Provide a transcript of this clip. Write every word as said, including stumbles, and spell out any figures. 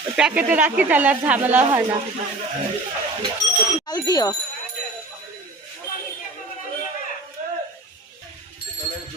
প্যাকেটে রাখি, তাহলে আর ঝামেলা হয় না। ডাল দিও।